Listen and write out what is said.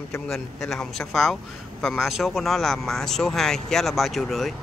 500.000. Đây là hồng sắc pháo và mã số của nó là mã số 2, giá là 3,5 triệu.